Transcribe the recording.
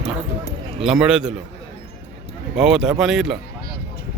లంబడేదులు బాగోతాయి పని ఇట్లా.